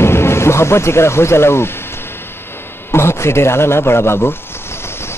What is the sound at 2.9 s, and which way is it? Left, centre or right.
A man's voice, left.